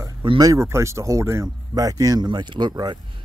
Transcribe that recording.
We may replace the whole damn back end to make it look right.